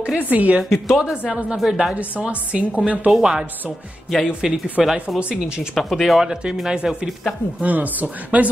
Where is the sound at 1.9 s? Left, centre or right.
Right.